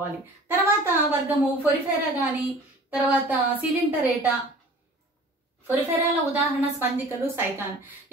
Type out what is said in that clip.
తర్వాత వర్గము ఫొరిఫెరా గాని, తర్వాత సీలింటరేటా. ఫొరిఫెరాల ఉదాహరణ స్పంజికలు, సైకాన్.